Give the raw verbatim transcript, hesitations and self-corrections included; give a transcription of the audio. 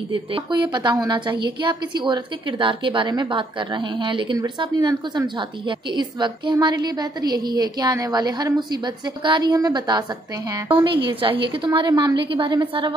देते। आपको ये पता होना चाहिए कि आप किसी औरत के किरदार के बारे में बात कर रहे हैं। लेकिन विरसा अपनी नंद को समझाती है कि इस वक्त के हमारे लिए बेहतर यही है कि आने वाले हर मुसीबत से वकार ही हमें बता सकते हैं। तो हमें ये चाहिए कि तुम्हारे मामले के बारे में सारा।